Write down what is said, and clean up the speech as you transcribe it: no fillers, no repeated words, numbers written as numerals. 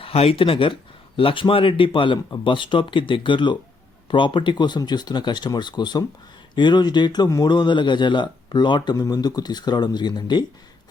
Hayathnagar Lakshmareddypalem bus స్టాప్కి దగ్గరలో property కోసం చూస్తున్న కస్టమర్స్ కోసం ఈరోజు డేట్లో 300 గజాల ప్లాట్ మీ ముందుకు తీసుకురావడం జరిగిందండి.